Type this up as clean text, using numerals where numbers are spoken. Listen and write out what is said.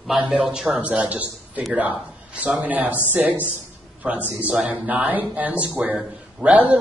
My middle terms that I just figured out. So I'm going to have 6 parentheses, so I have 9n squared. Rather than